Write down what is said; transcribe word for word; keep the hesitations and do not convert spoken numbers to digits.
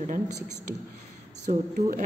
sixty. So two.